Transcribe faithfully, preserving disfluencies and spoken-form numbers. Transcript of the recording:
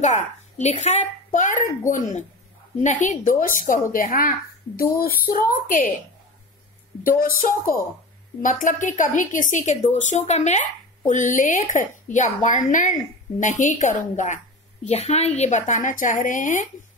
लिखा है पर गुण नहीं दोष कहोगे। हाँ, दूसरों के दोषों को, मतलब कि कभी किसी के दोषों का मैं उल्लेख या वर्णन नहीं करूंगा। यहाँ ये बताना चाह रहे हैं।